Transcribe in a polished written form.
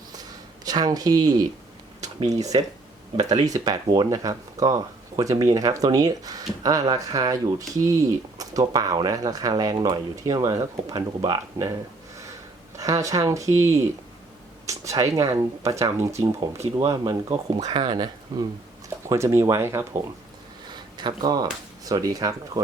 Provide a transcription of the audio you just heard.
ช่างที่ มีเซ็ตแบตเตอรี่ 18 โวลต์นะครับ ก็ควรจะมีนะครับ ตัวนี้ ราคาอยู่ที่ตัวเปล่านะ ราคาแรงหน่อยอยู่ที่ประมาณสัก6,000กว่าบาทนะฮะ ถ้าช่างที่ ใช้งานประจำจริงๆ ผมคิดว่ามันก็คุ้มค่านะ ควรจะมีไว้ครับผม ครับก็สวัสดีครับทุกคน